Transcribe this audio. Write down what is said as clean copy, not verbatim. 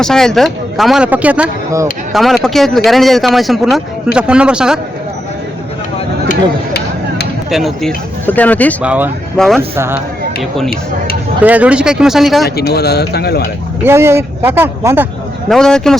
सांगायला तर कामाला पक्की आहेत ना? हो. कामाला पक्की आहेत, गॅरंटी द्यायला कामाची संपूर्ण. तुमचा फोन नंबर सांगा. 97 30. 97 30. 52. 52. 6 19. तर या जोडीची काय किंमत सांगली का? याची 90,000 सांगायला मला. या या या, काका बांधा. 90,000 किंमत.